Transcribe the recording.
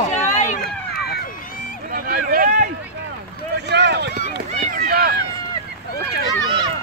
Push up! Push up!